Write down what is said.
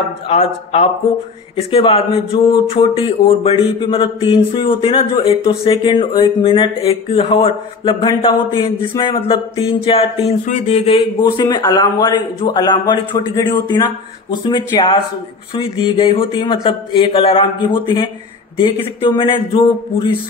आज आपको। इसके बाद में जो छोटी और बड़ी पे मतलब 3 सुई होती है ना, जो एक तो सेकंड, एक मिनट, एक आवर मतलब घंटा होती है, जिसमें मतलब 3 4 3 सुई दी गई। वो उसी में अलार्म वाली, जो अलार्म वाली छोटी घड़ी होती है ना, उसमें 4 सुई दी गई होती है, मतलब एक अलार्म की होती है। देख ही सकते हो मैंने जो पूरी।